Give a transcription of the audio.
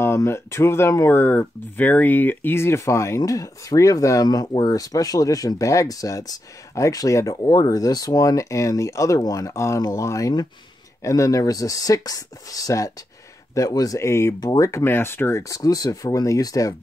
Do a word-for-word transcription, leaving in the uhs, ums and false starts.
Um, two of them were very easy to find. Three of them were special edition bag sets. I actually had to order this one and the other one online. And then there was a sixth set that was a Brickmaster exclusive for when they used to have